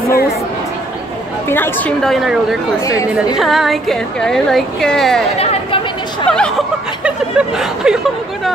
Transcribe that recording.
Most pinaka-extreme daw yun na roller coaster nila. I can't, guys. I can't. Unahan kami ni siya. Ayoko na.